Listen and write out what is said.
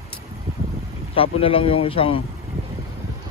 Tapon na lang yung isang.